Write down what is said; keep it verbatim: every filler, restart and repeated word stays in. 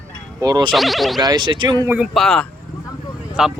Puro sampu guys. Ito yung, yung paa. Sampu.